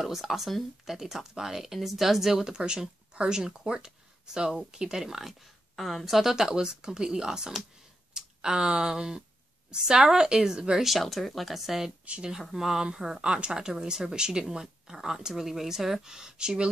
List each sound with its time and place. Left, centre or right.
0.0 s speech: centre
5.0 s speech: centre
10.8 s speech: centre; by 16.7 s right